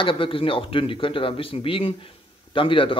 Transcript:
Lagerböcke sind ja auch dünn, die könnt ihr da ein bisschen biegen. Dann wieder drauf.